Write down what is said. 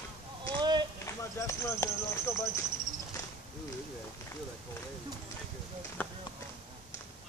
Come on, Jeff. Come on, let's go, bud. Ooh, look at that. You can feel that cold air.